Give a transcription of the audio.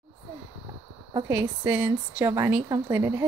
Okay, since Geovanny completed